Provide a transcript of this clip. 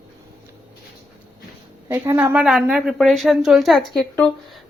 এখানে আমার রান্নার প্রিপারেশন চলছে। আজকে একটু